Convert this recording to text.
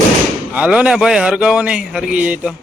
હાલો ને ભાઈ, હરગાવો નહીં, હરગી જાય તો.